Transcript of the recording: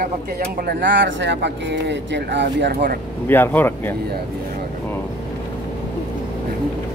Pakai yang planar, saya pakai CLA biar horeg. Biar horeg ya. Iya, biar horeg.